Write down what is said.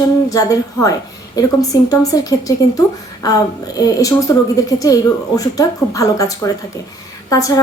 যাদের হয় এরকম সিমটমসের ক্ষেত্রে কিন্তু এই সমস্ত রোগীদের ক্ষেত্রে এই ওষুধটা খুব ভালো কাজ করে থাকে। তাছাড়া।